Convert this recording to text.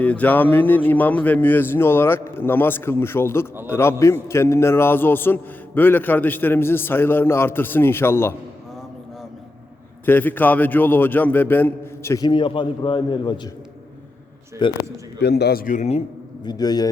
Caminin imamı ve müezzini olarak namaz kılmış olduk. Rabbim kendinden razı olsun. Böyle kardeşlerimizin sayılarını artırsın inşallah. Amin amin. Tevfik Kahvecioğlu hocam ve ben çekimi yapan İbrahim Helvacı. Ben de az görüneyim. Videoyu.